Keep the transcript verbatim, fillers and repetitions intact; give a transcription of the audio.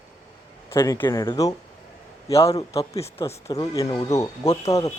ತನಿಖೆ ನಡೆದು ಯಾರು ತಪ್ಪಿತಸ್ಥರು ಎನ್ನುವುದು ಗೊತ್ತಾದ.